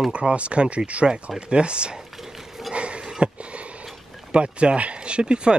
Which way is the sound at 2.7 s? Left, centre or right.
Right.